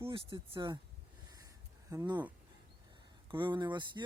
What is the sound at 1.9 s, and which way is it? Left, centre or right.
Speech, centre.